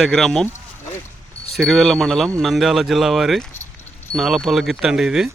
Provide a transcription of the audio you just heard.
గ్రామం, సిరివెల్ల మండలం, నంద్యాల జిల్లా వారి నాలపల్ల గిత్తండి ఇది.